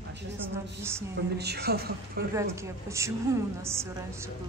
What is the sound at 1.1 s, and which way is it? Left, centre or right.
A woman's voice, right.